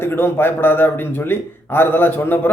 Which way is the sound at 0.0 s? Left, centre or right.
Left.